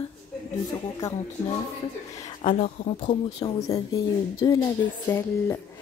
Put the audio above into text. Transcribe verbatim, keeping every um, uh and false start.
deux euros quarante-neuf. Alors en promotion, vous avez de la vaisselle.